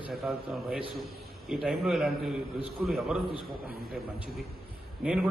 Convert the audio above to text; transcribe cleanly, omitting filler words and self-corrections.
శతాబ్దం వయస్సు. ఈ టైంలో ఇలాంటి రిస్కులు ఎవరు తీసుకోకుండా ఉంటే మంచిది. నేను కూడా.